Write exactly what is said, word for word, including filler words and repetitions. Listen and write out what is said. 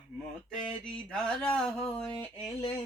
মতেরি ধারা হয়ে এলে।